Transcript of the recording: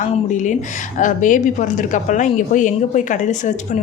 முடியலேன்னு baby பிறந்திருக்கப்பெல்லாம் இங்கே போய் எங்கே போய் கடையில் சர்ச் பண்ணி.